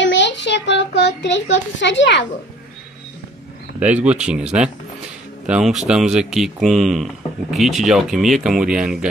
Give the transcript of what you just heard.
Primeiro você colocou 3 gotas só de água. 10 gotinhas, né? Então estamos aqui com o kit de alquimia que a Muriane